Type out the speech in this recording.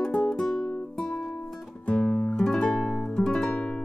(no speech)